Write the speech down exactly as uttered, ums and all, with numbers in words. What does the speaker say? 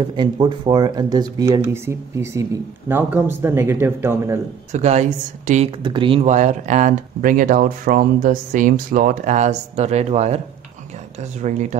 Input for this B L D C P C B. Now comes the negative terminal. So guys, take the green wire and bring it out from the same slot as the red wire. Okay, it is really tight.